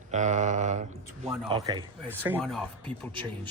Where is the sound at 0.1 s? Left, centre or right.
Right.